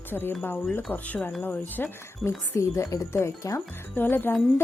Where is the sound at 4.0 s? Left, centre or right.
Left.